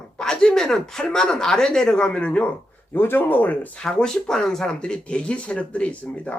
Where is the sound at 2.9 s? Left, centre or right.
Left.